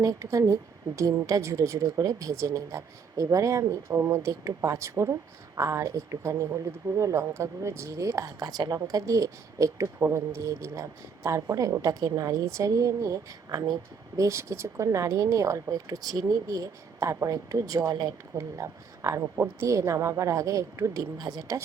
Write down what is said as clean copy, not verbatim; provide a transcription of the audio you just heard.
একটুখানি ডিমটা ঝুরো ঝুরো করে ভেজে নিলাম। এবারে আমি ওর মধ্যে একটু পাঁচফোড়ন আর একটুখানি হলুদ গুঁড়ো, লঙ্কা গুঁড়ো, জিরে আর কাঁচা লঙ্কা দিয়ে একটু ফোড়ন দিয়ে দিলাম। তারপরে ওটাকে নাড়িয়ে চাড়িয়ে নিয়ে আমি বেশ কিছুক্ষণ নাড়িয়ে নিয়ে অল্প একটু চিনি দিয়ে তারপর একটু জল অ্যাড করলাম। আর ওপর দিয়ে নামাবার আগে একটু ডিম ভাজাটা।